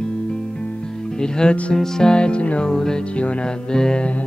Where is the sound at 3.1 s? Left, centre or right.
Left.